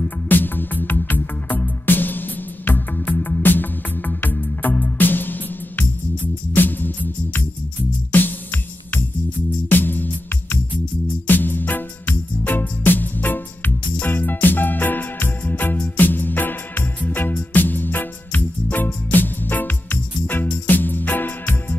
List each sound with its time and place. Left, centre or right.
0.0 s music: left
8.1 s music: left
9.7 s music: left